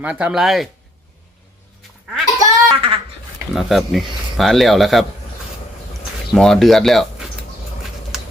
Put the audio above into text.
มาทำอะไร นะครับนี่ผ่านแล้วแล้วครับ หมอเดือดแล้ว